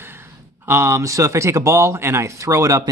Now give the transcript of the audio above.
So if I take a ball and I throw it up